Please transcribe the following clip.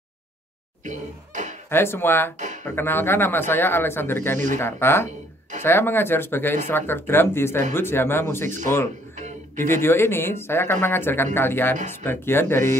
Hai semua, perkenalkan nama saya Alexander Kenny Wikarta. Saya mengajar sebagai instruktur drum di Stanwood Yamaha Music School. Di video ini, saya akan mengajarkan kalian sebagian dari